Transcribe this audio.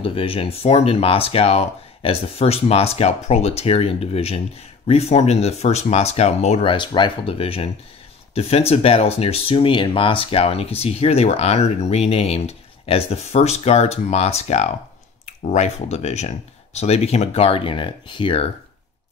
Division, formed in Moscow as the 1st Moscow Proletarian Division, reformed into the 1st Moscow Motorized Rifle Division. Defensive battles near Sumy and Moscow, and you can see here they were honored and renamed as the 1st Guards Moscow Rifle Division. So they became a guard unit here.